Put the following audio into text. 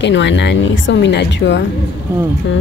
Ni wa nani, so mi najua.